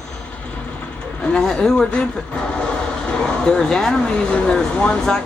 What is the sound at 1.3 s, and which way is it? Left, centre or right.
Speech, centre.